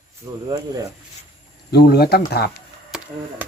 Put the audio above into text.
รู้เรืออยู่แล้ว รูเหลือตั้งถาบ เออ